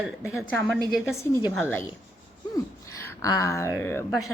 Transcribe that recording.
দেখা যাচ্ছে আমার নিজের কাছেই নিজে ভাল লাগে। আর বাসার।